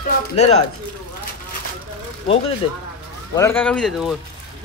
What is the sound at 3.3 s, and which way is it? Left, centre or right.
Speech, centre.